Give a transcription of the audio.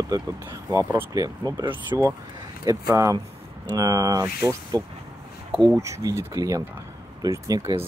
Этот вопрос клиенту? Ну, прежде всего, это то, что коуч видит клиента. То есть некая